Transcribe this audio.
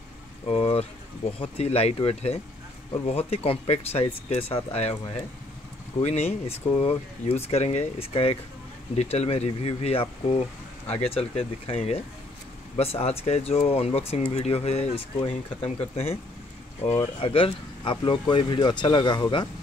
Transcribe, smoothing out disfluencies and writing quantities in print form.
और बहुत ही light weight है और बहुत ही कॉम्पैक्ट साइज़ के साथ आया हुआ है। कोई नहीं, इसको यूज़ करेंगे, इसका एक डिटेल में रिव्यू भी आपको आगे चल के दिखाएंगे। बस आज का जो अनबॉक्सिंग वीडियो है इसको यहीं ख़त्म करते हैं। और अगर आप लोग को ये वीडियो अच्छा लगा होगा।